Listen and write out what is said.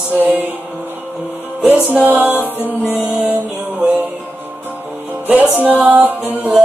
Say, there's nothing in your way. There's nothing left.